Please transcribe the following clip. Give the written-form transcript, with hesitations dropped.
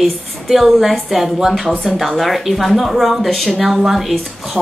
It's still less than $1,000. If I'm not wrong, the Chanel one is